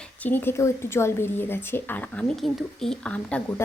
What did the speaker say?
চিনি থেকেও একটু জল বেরিয়ে গেছে। আর আমি কিন্তু এই আমটা গোটা